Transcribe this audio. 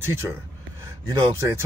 Teach her. You know what I'm saying?